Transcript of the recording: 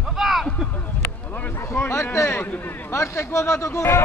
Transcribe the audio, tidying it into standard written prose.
Bartek! Bartek, głowa do góry!